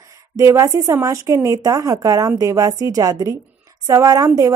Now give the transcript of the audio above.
देवासी समाज के नेता हकाराम देवासी जादरी, सवाराम